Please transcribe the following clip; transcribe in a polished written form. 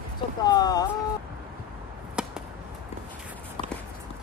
미쳤다.